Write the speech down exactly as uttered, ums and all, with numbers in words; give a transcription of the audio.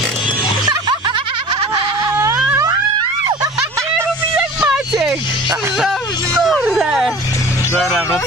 Nie rób jak Maciek! Kurde! Dobra, wracamy.